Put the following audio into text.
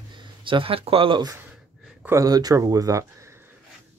So I've had quite a lot of trouble with that.